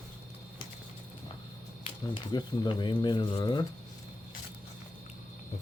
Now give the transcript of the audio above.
그럼 보겠습니다. 메인 메뉴를.